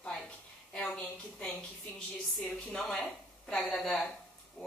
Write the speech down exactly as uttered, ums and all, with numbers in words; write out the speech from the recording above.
Pike é alguém que tem que fingir ser o que não é para agradar o